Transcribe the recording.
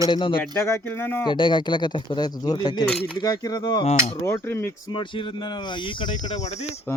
ಕಡೆಯಿಂದ ಒಂದು ಗೆಡ್ಡೆಗೆ ಹಾಕಿಲ್ಲ ನಾನು. ಗೆಡ್ಡೆಗೆ ಹಾಕಿಲ್ಲ ಕತೆ, ಗೊತ್ತಾಯ್ತು, ದೂರಕ್ಕೆ ಹಾಕಿಲ್ಲ. ಇಲ್ಲಿಗೆ ಹಾಕಿರೋದು. ರೋಟ್ರಿ ಮಿಕ್ಸ್ ಮಾಡ್ಸಿರೋದು ನಾನು, ಈ ಕಡೆ ಈ ಕಡೆ ಹೊಡೆದು.